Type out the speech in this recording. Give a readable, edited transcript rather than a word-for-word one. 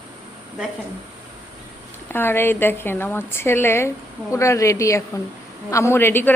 দেখেন। আর এই দেখেন আমার ছেলে পুরো রেডি এখন। আম্মু রেডি করে।